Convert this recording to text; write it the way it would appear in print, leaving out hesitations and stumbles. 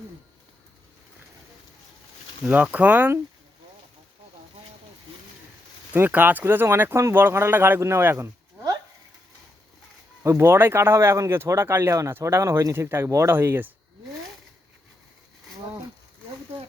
লক্ষণ, তুমি কাজ করেছো অনেকক্ষণ, বড় কাঁঠালটা ঘাড়ে গুনে হবে এখন। ওই বড়টাই কাটা হবে এখন গিয়ে, ছোটা কাটলে হবে না, ছোটা এখন হয়নি ঠিকঠাক, বড়টা হয়ে গেছে।